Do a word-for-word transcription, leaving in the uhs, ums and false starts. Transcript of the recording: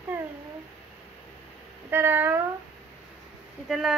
इधर आओ, इधर।